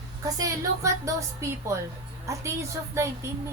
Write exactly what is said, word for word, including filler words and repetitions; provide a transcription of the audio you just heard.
Kasi look at those people. At the age of nineteen, may